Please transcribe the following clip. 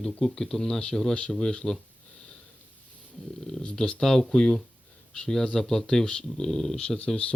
Докупки то наші гроші вийшло з доставкою, що я заплатив ще це все.